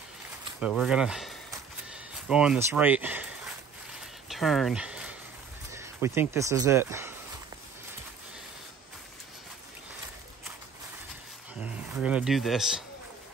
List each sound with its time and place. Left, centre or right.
0.6 s speech: centre
4.3 s a sound: centre
5.7 s speech: centre
11.6 s speech: centre